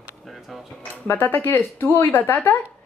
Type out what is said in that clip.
Ya que estamos usando. ¿Batata quieres tú hoy, batata?